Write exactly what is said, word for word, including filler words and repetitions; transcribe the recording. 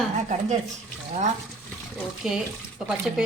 ஆ, கடைஞ்சாச்சு. Okay, இப்போ பச்சை.